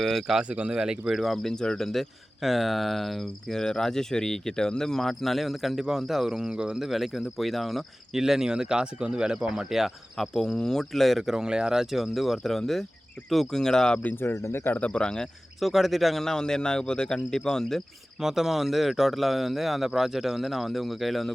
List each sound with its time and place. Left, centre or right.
0.0 s speech: centre
0.4 s speech: right
1.2 s speech: centre
3.6 s speech: centre
8.2 s speech: centre
10.2 s speech: centre
14.0 s speech: left
14.3 s speech: left
14.7 s speech: left
15.6 s speech: centre
18.2 s speech: centre